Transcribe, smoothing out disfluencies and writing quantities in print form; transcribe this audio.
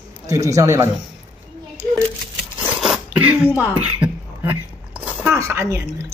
挺香的辣椒。猪吗？那啥年呢？